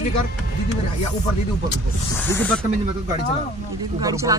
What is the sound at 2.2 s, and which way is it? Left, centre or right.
Speech, centre.